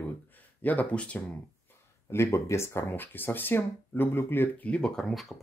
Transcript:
Я, допустим, либо без кормушки совсем люблю клетки, либо кормушка.